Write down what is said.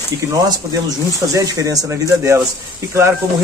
E que nós podemos juntos fazer a diferença na vida delas. E claro, como